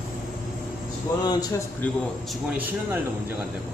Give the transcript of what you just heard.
직원은 그리고 직원이 쉬는 날도 문제가 안 되고.